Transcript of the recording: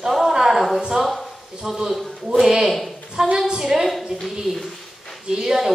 떨어라 라고 해서 저도 올해 4년치를 이제 미리 이제 1년에.